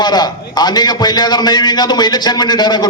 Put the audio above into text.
हमारा आने के पहले अगर नहीं होगा तो मैं इलेक्शन में नहीं ठहरा।